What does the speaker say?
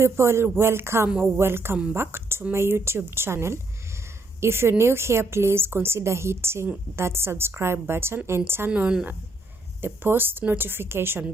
People, welcome back to my YouTube channel. If you're new here, please consider hitting that subscribe button and turn on the post notification.